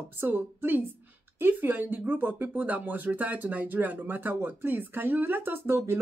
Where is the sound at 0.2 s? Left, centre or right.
Right.